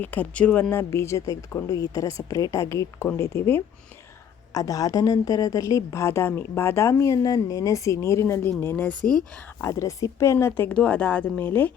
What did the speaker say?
ಖರ್ಜೂರವನ್ನು ಬೀಜ ತೆಗೆದುಕೊಂಡು ಈ ಥರ ಸಪ್ರೇಟಾಗಿ ಇಟ್ಕೊಂಡಿದ್ದೀವಿ. ಅದಾದ ನಂತರದಲ್ಲಿ ಬಾದಾಮಿಯನ್ನು ನೆನೆಸಿ, ನೀರಿನಲ್ಲಿ ನೆನೆಸಿ ಅದರ ಸಿಪ್ಪೆಯನ್ನು ತೆಗೆದು ಅದಾದ ಮೇಲೆ.